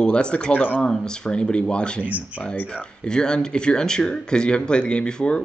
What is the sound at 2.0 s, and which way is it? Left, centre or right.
Speech, right.